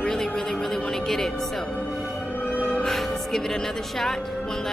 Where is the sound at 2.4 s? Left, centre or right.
Left.